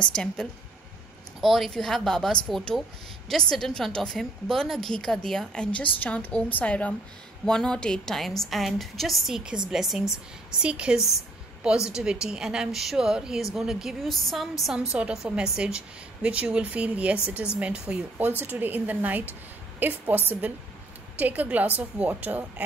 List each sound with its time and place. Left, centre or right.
0.0 s a woman's voice: centre
1.4 s a woman's voice: centre
18.4 s a woman's voice: right